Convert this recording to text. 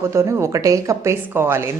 ఒకటే కప్పు వేసుకోవాలి.